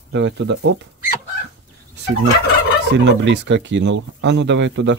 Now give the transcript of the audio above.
Давай туда. Оп. Сильно, сильно близко кинул. А ну давай туда.